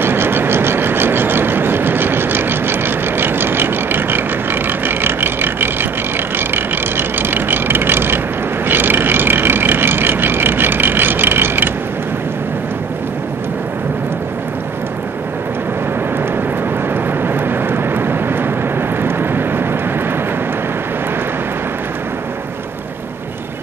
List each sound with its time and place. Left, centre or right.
0.0 s vehicle: right
16.9 s vehicle: right